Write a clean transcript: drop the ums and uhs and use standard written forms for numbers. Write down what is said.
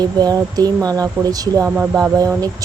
বেড়াতেই মানা করেছিল। আমার বাবাই অনেক।